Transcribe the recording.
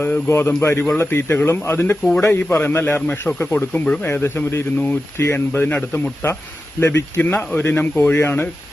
ഗോതമ്പ് അരിവുള്ള തീറ്റകളും അതിന്റെ കൂടെ ഈ പറയുന്ന ലെയർ മെഷും ഒക്കെ കൊടുക്കുമ്പോഴും ഏകദേശം ഒരു 280-നടുത്ത് മുട്ട ലഭിക്കുന്ന ഒരിനം കോഴിയാണ്.